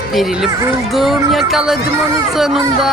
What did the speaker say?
Beril'i buldum, yakaladım onu sonunda.